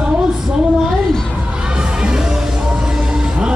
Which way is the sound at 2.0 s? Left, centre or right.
Centre.